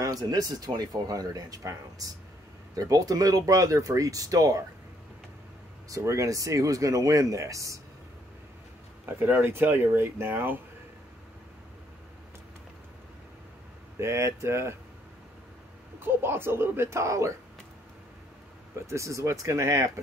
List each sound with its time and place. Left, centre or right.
0.0 s speech: right
5.9 s speech: right
9.2 s speech: right
13.9 s speech: right
16.0 s speech: right
18.9 s speech: right